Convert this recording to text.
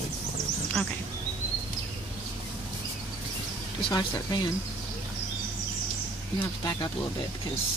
Okay. Just watch that van. You have to back up a little bit because